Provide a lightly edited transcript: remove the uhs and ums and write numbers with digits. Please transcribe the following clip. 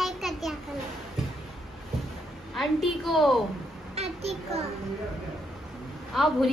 Like कर दिया करो। आंटी को। आंटी को। आओ भोली।